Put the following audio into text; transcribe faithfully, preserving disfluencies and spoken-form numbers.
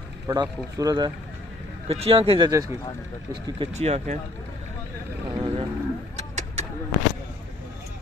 बड़ा खूबसूरत है। कच्ची आंखें चाचा इसकी, इसकी कच्ची आंखें। और।